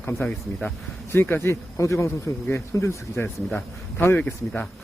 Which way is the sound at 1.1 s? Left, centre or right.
Left.